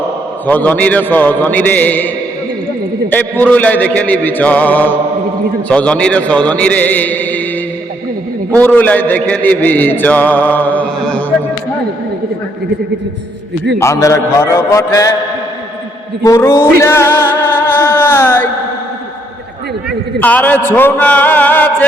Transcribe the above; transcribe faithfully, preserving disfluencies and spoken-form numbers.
সজনী রে সজনী রে, এই পুরুলিয়ায় দেখে নিবি চল। সজনী রে সজনী রে, পুরুলিয়ায় দেখে নিবি চল। আন্ধার ঘর বটে পুরুলিয়ায়, আর ছৌ নাচ।